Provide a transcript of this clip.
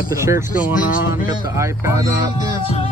The shirts going on, got the iPad up.